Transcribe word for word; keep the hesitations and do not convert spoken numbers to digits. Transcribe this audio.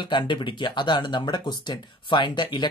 കണ്ടുപിടിക്കുക. അതാണ് നമ്മുടെ question. Find the.